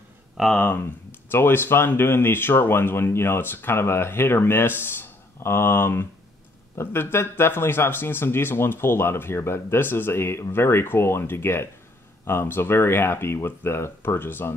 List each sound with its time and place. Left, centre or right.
0.6 s speech: left